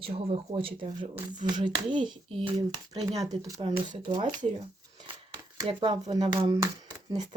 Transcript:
Чого ви хочете в житті, і прийняти ту певну ситуацію, як вона вам не.